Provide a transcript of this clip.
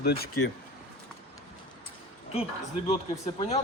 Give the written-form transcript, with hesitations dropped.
Дочки. Тут з лебедкою все понятно.